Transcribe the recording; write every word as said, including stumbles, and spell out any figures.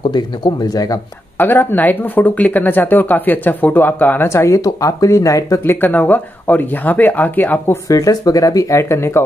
देखने को मिल जाएगा। अगर आप नाइट में फोटो क्लिक करना चाहते हो और काफी अच्छा फोटो आपका आना चाहिए तो आपके लिए नाइट पर क्लिक करना होगा और यहाँ पे आके आपको फिल्टर्स वगैरह भी ऐड करने का।